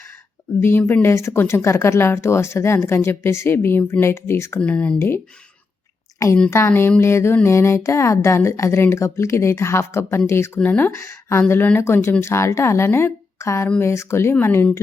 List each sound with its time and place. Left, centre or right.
0.6 s speech: left
4.6 s speech: centre
6.5 s speech: left
10.6 s speech: left
10.9 s speech: left